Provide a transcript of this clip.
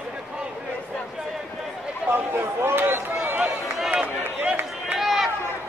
Out there, boys.